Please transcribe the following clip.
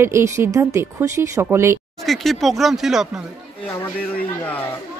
এই সিদ্ধান্তে খুশি সকলে। আজকে কি প্রোগ্রাম ছিল আপনাদের? এই আমাদের ওই।